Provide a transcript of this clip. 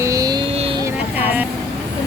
นี่นะคะ